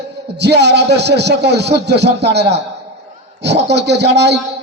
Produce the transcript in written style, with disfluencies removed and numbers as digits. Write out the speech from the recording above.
জিয়ার আদর্শের সকল সূর্য সন্তানেরা, সকলকে জানাই।